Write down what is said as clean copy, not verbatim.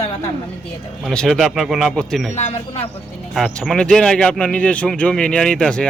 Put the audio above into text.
টাকা তার আমি দিয়ে দেবো। মানে সেটাতে আপনার কোনো আপত্তি নেই? না, আমার কোনো আপত্তি নেই। আচ্ছা, মানে যে নাকি আপনার নিজের জমি নিয়ে নিতে আছে।